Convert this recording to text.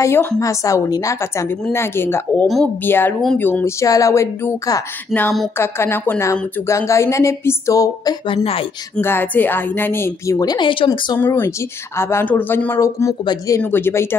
Yo maaso awo nina akatambi munnange nga omubbi alumbye omukyala w'edduuka n'amukkakkanako n'amutuga ng'alina ne pisito, bannaaye, ng'ate alina n'empingo. Naye ekyomukisa omulungi, abantu oluvannyuma lw'okumukuba gira emigo gye bayita.